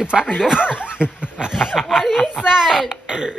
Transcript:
What he said.